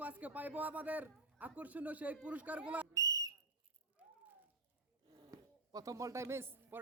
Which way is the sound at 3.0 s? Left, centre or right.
Right.